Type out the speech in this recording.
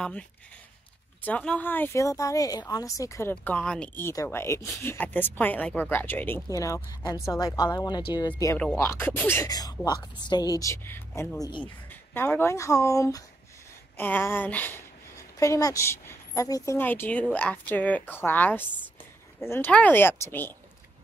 Don't know how I feel about it. It honestly could have gone either way. At this point, like, we're graduating, you know? And so, like, all I want to do is be able to walk the stage and leave. Now we're going home, and pretty much everything I do after class is entirely up to me.